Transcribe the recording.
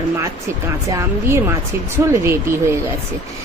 কাঁচা আম দিয়ে মাছের ঝোল রেডি হয়ে গেছে।